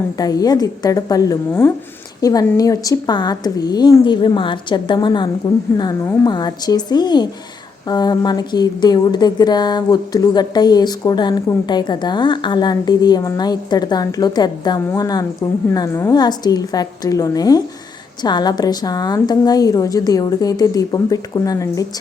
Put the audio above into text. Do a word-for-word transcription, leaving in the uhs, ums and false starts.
ఉంటాయి. అది ఇత్తడి పళ్ళెము. ఇవన్నీ వచ్చి పాతవి. ఇంక ఇవి మార్చేద్దామని అనుకుంటున్నాను. మార్చేసి మనకి దేవుడి దగ్గర ఒత్తులు గట్టా వేసుకోవడానికి ఉంటాయి కదా, అలాంటిది ఏమన్నా ఇత్తడి దాంట్లో తెద్దాము అని అనుకుంటున్నాను. ఆ స్టీల్ ఫ్యాక్టరీలోనే. చాలా ప్రశాంతంగా ఈరోజు దేవుడికి అయితే దీపం పెట్టుకున్నానండి.